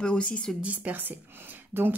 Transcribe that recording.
Peut aussi se disperser. Donc,